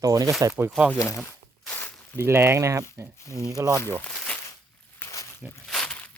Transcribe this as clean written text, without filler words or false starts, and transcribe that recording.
โตนี่ก็ใส่ปุ๋ยคอกอยู่นะครับ ดีแรงนะครับเนี่ยอย่างนี้ก็รอดอยู่ เนี่ย